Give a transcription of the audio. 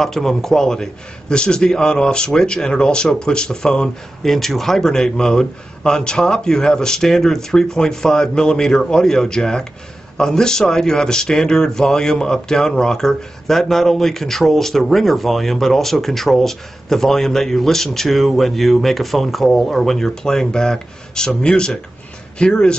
Optimum quality. This is the on-off switch, and it also puts the phone into hibernate mode. On top, you have a standard 3.5 millimeter audio jack. On this side, you have a standard volume up-down rocker. That not only controls the ringer volume, but also controls the volume that you listen to when you make a phone call or when you're playing back some music. Here is